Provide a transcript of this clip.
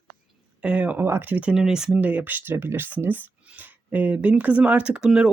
O aktivitenin resmini de yapıştırabilirsiniz. Benim kızım artık bunları